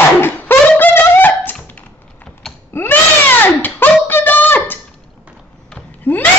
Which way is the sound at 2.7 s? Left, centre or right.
Left.